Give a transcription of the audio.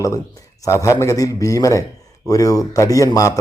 സാധാരണഗതിയിൽ ഭീമനെ ഒരു തടിയൻ മാത്രം.